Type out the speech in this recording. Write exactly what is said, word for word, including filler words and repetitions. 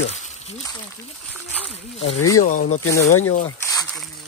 El río no tiene dueño.